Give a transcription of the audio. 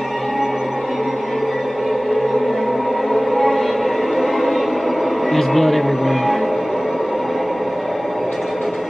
There's blood everywhere.